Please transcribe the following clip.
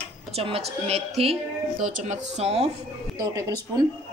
2 चम्मच मेथी, 2 चम्मच सौंफ, 2 टेबलस्पून।